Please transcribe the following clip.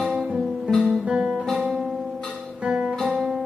(no speech)